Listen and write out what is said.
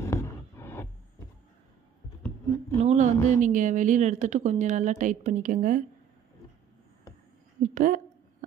நூலை வந்து நீங்கள் வெளியில் எடுத்துகிட்டு கொஞ்சம் நல்லா டைட் பண்ணிக்கோங்க. இப்போ.